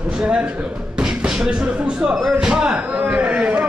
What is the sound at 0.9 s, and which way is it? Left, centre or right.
Speech, centre.